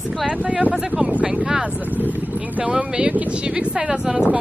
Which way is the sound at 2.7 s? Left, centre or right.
Centre.